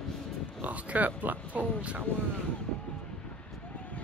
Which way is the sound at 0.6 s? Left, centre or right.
Right.